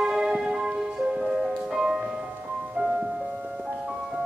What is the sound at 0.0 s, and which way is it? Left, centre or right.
Music, centre.